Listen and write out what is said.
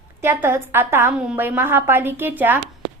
त्यातच आता मुंबई महापालिकेच्या.